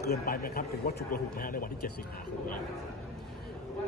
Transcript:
เกินไปไหมครับถือว่าฉุกละหุกนะฮะในวันที่ 7 สิงหาคมนี้